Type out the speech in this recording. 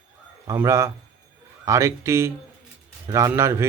আমরা আরেকটি রান্নার।